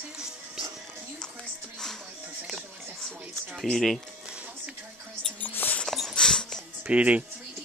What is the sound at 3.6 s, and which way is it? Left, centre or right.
Speech, centre.